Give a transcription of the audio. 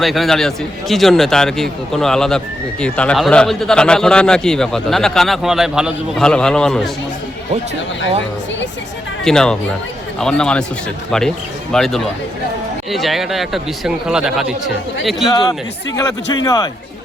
এখানে দাঁড়িয়ে আছি। কি জন্য? তার কি কোনো আলাদা কি টানা খোড়া আলাদা বলতে তারা টানা খোড়া না কি ব্যাপার? না না, কানা খোঁড়ালাই ভালো যুবক। ভালো ভালো মানুষ। কি নাম আপনার? আমার নাম আনিসুর শেখ। বাড়ি? বাড়ি দোলুয়া। এই জায়গাটা একটা বিশৃঙ্খলা দেখা দিচ্ছে, এ কি জন্য? বিশৃঙ্খলা কিছুই নয়।